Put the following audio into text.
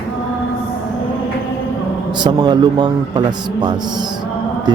Sa mga lumang palaspas,